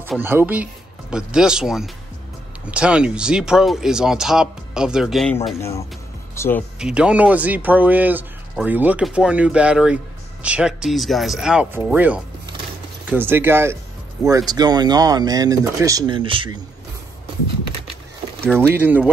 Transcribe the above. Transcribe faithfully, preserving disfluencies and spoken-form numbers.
From Hobie, but this one, I'm telling you, Z Pro is on top of their game right now. So if you don't know what Z Pro is, or you're looking for a new battery, check these guys out for real, because they got where it's going on, man, in the fishing industry. They're leading the way.